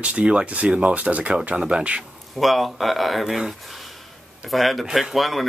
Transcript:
Which do you like to see the most as a coach on the bench? Well, I mean, if I had to pick one when